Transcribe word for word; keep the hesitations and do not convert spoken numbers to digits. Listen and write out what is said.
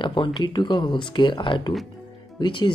Upon T two का whole square R two which is.